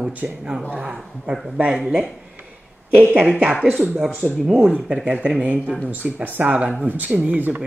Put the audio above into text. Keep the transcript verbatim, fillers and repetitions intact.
No? Già proprio belle, e caricate sul dorso di muli, perché altrimenti non si passava, non Cenisio.